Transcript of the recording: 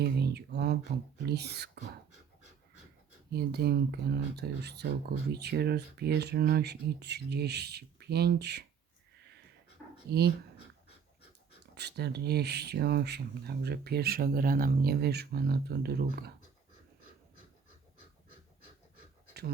9 obok, blisko. Jedynka, no to już całkowicie rozbieżność i 35 i 48. Także pierwsza gra nam nie wyszła, no to druga.